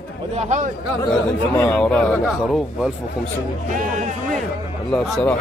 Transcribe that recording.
هذا يا جماعة وراء خروف ب 1500 جنيه. والله بصراحة.